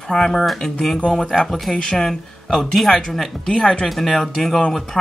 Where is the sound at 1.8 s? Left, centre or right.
Centre.